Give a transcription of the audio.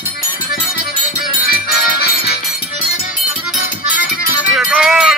Segura!